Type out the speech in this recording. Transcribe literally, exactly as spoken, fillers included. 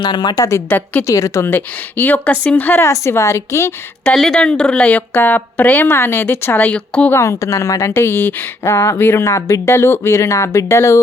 అనమాట, అది దక్కి తీరుతుంది. ఈ యొక్క సింహరాశి వారికి తల్లిదండ్రుల యొక్క ప్రేమ అనేది చాలా ఎక్కువగా ఉంటుందన్నమాట. అంటే ఈ వీరు నా బిడ్డలు, వీరు నా బిడ్డలు.